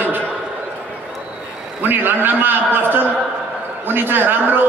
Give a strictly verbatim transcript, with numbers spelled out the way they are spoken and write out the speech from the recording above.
उनी लन्डनमा बस्छन्, उनी चाहिँ राम्रो।